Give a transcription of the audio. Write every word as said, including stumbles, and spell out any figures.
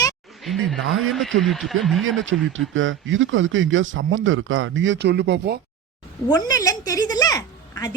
ஏண்டி, நான் என்ன சொல்லிட்டு இருக்கேன், நீ என்ன சொல்லிட்டு இருக்க? இதுக்கு அதுக்கு எங்கேயாவது சம்மந்தம் இருக்கா? நீயே சொல்லு பாப்போம். ஒண்ணு இல்லைன்னு தெரியுதுல்ல? அது.